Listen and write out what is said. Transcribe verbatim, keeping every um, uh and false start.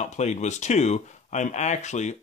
Played was two. I'm actually